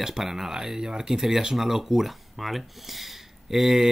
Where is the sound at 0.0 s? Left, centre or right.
Centre.